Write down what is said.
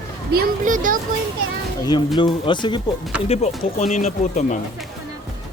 Yung blue daw po yung kay Ay, yung blue. O sige po. Hindi po, kukunin na po to, ma'am.